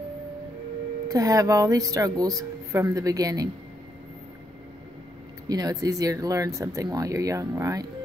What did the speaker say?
To have all these struggles from the beginning. You know, it's easier to learn something while you're young, right?